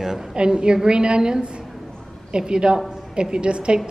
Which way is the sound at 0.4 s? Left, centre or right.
Right.